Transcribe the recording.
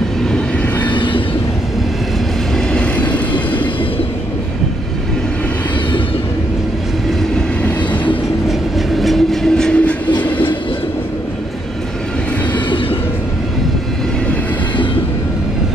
(no speech)